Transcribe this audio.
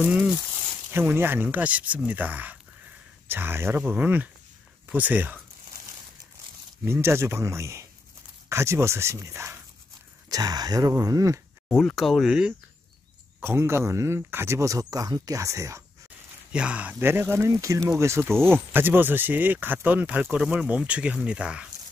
행운이 아닌가 싶습니다. 자, 여러분 보세요. 민자주 방망이 가지버섯입니다. 자, 여러분 올가을 건강은 가지버섯과 함께 하세요. 야, 내려가는 길목에서도 가지버섯이 갔던 발걸음을 멈추게 합니다.